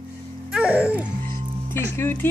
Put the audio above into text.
Tiku.